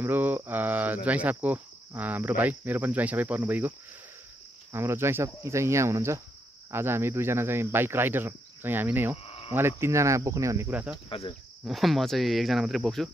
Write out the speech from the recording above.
हाम्रो ज्वाइँ साहबको हाम्रो भाइ, मेरो पनि ज्वाइँ साहबै पर्नुभएको। हाम्रो ज्वाइँ साहब चाहिँ यहाँ हुनुहुन्छ। आज हामी दुईजना चाहिँ बाइक राइडर चाहिँ हामी नै हौँ। उहाँले तिनजना बोक्ने भन्ने कुरा छ। हजुर। म चाहिँ एकजना मात्रै बोक्छु।